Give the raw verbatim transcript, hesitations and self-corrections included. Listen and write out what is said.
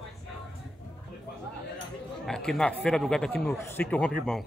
Aqui na Feira do Gado, aqui no Sítio Rompe de Bom.